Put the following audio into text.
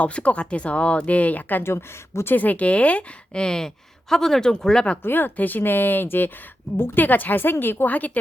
없을 것 같아서 네, 약간 좀 무채색의 예, 화분을 좀 골라봤고요. 대신에 이제 목대가 잘 생기고 하기 때문에.